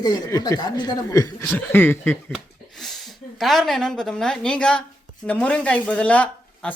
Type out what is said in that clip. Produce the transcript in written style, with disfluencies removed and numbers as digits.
கையில் போட்டால் கரண்டி தானே போடுது. காரணம் என்னன்னு பார்த்தோம்னா, நீங்கள் இந்த முருங்கைக்காய்க்கு பதிலாக.